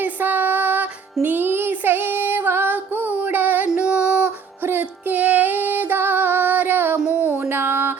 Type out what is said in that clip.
నీ సేవకుడను హృత్కేదారమున.